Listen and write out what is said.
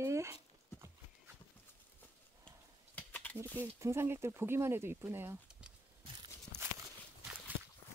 이렇게 등산객들 보기만 해도 이쁘네요.